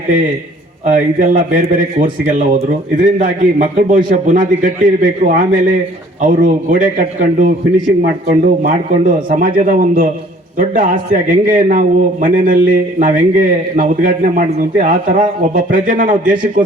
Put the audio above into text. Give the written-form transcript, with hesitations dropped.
ಇದೆಲ್ಲ ಬೇರೆ ಬೇರೆ ಕೋರ್ಸಿಗೆಲ್ಲ ಹೋದ್ರು. ಇದರಿಂದಾಗಿ ಮಕ್ಕಳ ಭವಿಷ್ಯ ಬುನಾದಿ ಗಟ್ಟಿ ಇರಬೇಕು. ಆಮೇಲೆ ಅವರು ಗೋಡೆ ಕಟ್ಕೊಂಡು, ಫಿನಿಶಿಂಗ್ ಮಾಡ್ಕೊಂಡು ಮಾಡ್ಕೊಂಡು ಸಮಾಜದ ಒಂದು ದೊಡ್ಡ ಆಸ್ತಿಯಾಗಿ, ಹೆಂಗೆ ನಾವು ಮನೆಯಲ್ಲಿ ನಾವು ಹೆಂಗೆ ನಾವು ಉದ್ಘಾಟನೆ ಮಾಡಿದ್ವಿ, ಆ ಥರ ಒಬ್ಬ ಪ್ರಜೆನ ನಾವು ದೇಶಕ್ಕೋಸ್ಕರ.